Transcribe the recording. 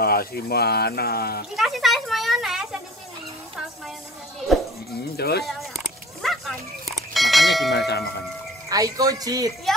Gimana? Dikasih saus mayones yang di sini, saus mayones yang di. Terus? Makan. Makannya gimana cara makannya? Aiko Jit. Ya.